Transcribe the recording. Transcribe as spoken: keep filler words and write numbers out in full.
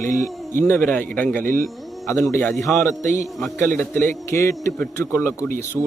இன்னபிற இடங்களில் அதனுடைய அதிகாரத்தை மக்களிடத்திலே கேட்டு பெற்றுக்கொள்ளக்கூடிய சூழல்.